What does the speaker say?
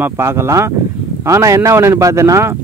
பார்க்கலாம். ஆனால் என்ன ஒன்றுன்னு பார்த்தோன்னா,